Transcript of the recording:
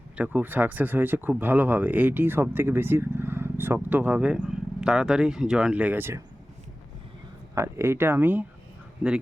এটা খুব সাকসেস হয়েছে খুব ভালোভাবে। এইটি সবথেকে বেশি শক্তভাবে তাড়াতাড়ি জয়েন্ট লেগেছে। আর এইটা আমি।